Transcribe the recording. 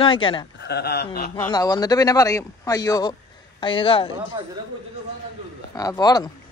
വാങ്ങിക്കാനാ. വന്നിട്ട് പിന്നെ പറയും അയ്യോ അതിന് ആ പോടന്നു.